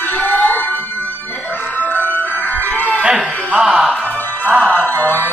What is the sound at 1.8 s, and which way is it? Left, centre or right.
Music, left.